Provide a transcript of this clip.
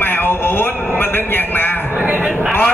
ម៉ែអូនមិនដឹងយ៉ាងណា។